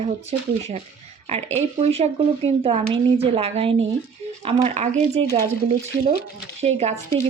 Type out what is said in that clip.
হচ্ছে পুঁইশাক। আর এই পুঁইশাকগুলো কিন্তু আমি নিজে লাগাইনি, আমার আগে যে গাছগুলো ছিল সেই গাছ থেকে।